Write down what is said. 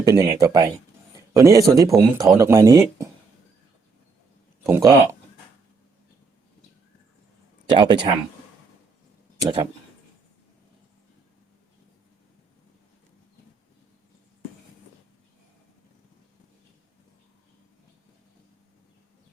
เป็นยังไงต่อไป วันนี้ในส่วนที่ผมถอนออกมานี้ ผมก็ จะเอาไปชำ นะครับ